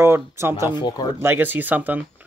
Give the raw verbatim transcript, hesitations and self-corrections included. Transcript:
Something. Mouthful card. Legacy something.